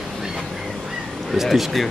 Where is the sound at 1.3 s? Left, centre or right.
Centre.